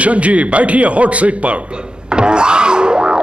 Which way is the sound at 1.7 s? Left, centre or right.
Right.